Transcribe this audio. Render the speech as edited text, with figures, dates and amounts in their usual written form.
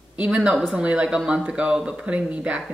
Even though it was only like a month ago, but putting me back